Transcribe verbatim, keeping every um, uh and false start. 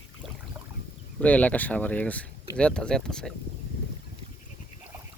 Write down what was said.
পুরো এলাকা সাবার হয়ে গেছে। জেতা জেতা সাই।